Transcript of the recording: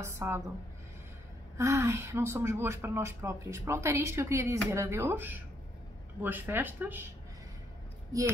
Passado. Ai, não somos boas para nós próprias. Pronto, era isto que eu queria dizer. Adeus, boas festas. E é